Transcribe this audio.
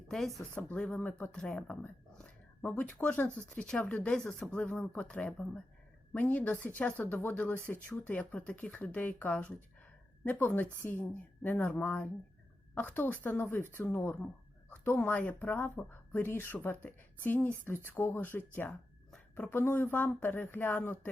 Дітей з особливими потребами. Мабуть, кожен зустрічав людей з особливими потребами. Мені досить часто доводилося чути, як про таких людей кажуть: неповноцінні, ненормальні. А хто установив цю норму? Хто має право вирішувати цінність людського життя? Пропоную вам переглянути.